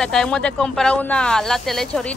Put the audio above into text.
Acabamos de comprar una lata de leche ahorita.